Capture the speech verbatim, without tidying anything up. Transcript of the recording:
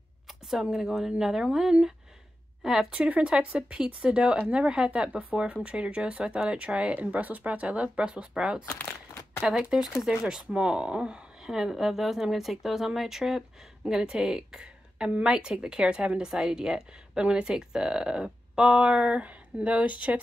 So I'm gonna go on another one. I have two different types of pizza dough. I've never had that before from Trader Joe's, so I thought I'd try it. And Brussels sprouts. I love Brussels sprouts. I like theirs 'cause theirs are small. And I love those, and I'm gonna take those on my trip. I'm gonna take, I might take the carrots. I haven't decided yet. But I'm gonna take the bar, those chips.